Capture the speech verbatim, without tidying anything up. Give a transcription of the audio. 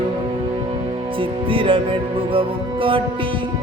சித்திர வெண்முகமும் காட்டி.